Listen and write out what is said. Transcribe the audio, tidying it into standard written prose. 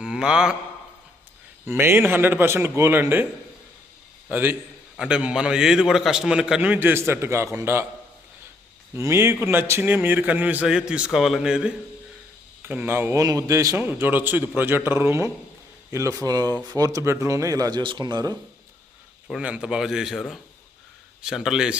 నా main 100% goal అండి అది. అంటే మనం ఏది కూడా కస్టమర్ని కన్విన్స్ చేసేటట్టు కాకుండా మీకు నచ్చింది మీరు కన్విన్స్ అయ్యే తీసుకోవాలనేది నా ఓన్ ఉద్దేశం. చూడొచ్చు, ఇది ప్రొజెక్టర్ రూము. వీళ్ళు ఫోర్త్ బెడ్రూమ్ని ఇలా చేసుకున్నారు. చూడండి ఎంత బాగా చేశారు. Central AC.